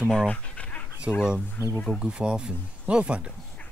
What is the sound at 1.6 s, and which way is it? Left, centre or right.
Speech, right.